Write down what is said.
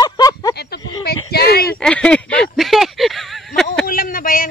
Ito pong pechay. Mauulam na ba yan?